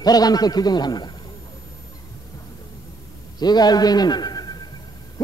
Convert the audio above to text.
돌아가면서 규정을 합니다. 제가 알기에는.